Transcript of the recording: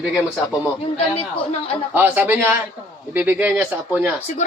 Ibigay mo sa apo mo. Yung damit po ng anak ko. Oh, sabi niya, ibibigay niya sa apo niya. Siguro.